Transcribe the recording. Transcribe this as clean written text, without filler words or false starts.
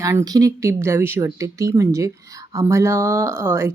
आणखीन एक टीप द्यावीशी वाटते, ती म्हणजे आम्हाला.